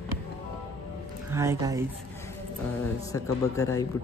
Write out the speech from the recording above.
Hi guys, सका बकर आई.